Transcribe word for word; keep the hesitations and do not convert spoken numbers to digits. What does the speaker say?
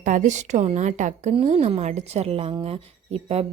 பதிச்சிட்டோன்னா டக்குன்னு நம்ம அடிச்சிடலாங்க. இப்போ.